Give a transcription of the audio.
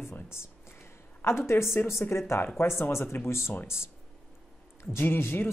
Relevantes. A do terceiro secretário, quais são as atribuições? Dirigir o